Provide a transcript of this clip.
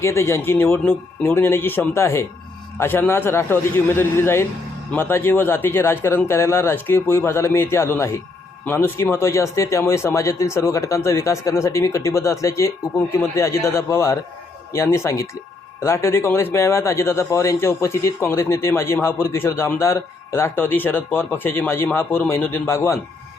ज्यांची निवडणूक निवडून येण्याची क्षमता आहे अशांनाच राष्ट्रवादीची उमेदवारी दिली जाईल. मताचे व जातीचे राजकारण करायला राजकीय पोळी भाजायला मी येथे आलो नाही. माणुसकी महत्त्वाची असते, त्यामुळे समाजातील सर्व घटकांचा विकास करण्यासाठी मी कटिबद्ध असल्याचे उपमुख्यमंत्री अजितदादा पवार यांनी सांगितले. राष्ट्रवादी काँग्रेस मेळाव्यात अजितदादा पवार यांच्या उपस्थितीत काँग्रेस नेते माजी महापौर किशोर जामदार, राष्ट्रवादी शरद पवार पक्षाचे माजी महापौर मैनुद्दीन बागवान.